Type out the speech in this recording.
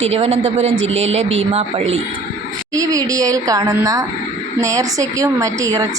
തിരുവനന്തപുരം ജില്ലയിലെ ബീമാപള്ളി. ഈ വീഡിയോയിൽ കാണുന്ന നേർച്ചയ്ക്കും മറ്റ് ഇറച്ചി.